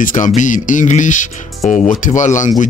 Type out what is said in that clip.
It can be in English or whatever language.